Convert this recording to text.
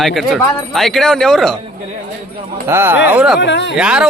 ఇక్కడ చూడు. ఇక్కడే ఉండి ఎవరు? ఎవరు యారో.